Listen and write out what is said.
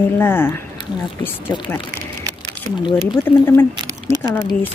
Inilah lapis coklat. Cuma 2000 teman-teman. Ini kalau di